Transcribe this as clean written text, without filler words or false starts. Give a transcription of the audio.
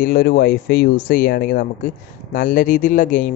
ഒരു wifi use ചെയ്യുകയാണെങ്കിൽ നമുക്ക് നല്ല രീതിയിലുള്ള ഗെയിം.